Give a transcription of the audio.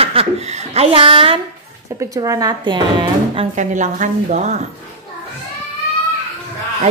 Ayan. Sa picture natin ang kanilang handa.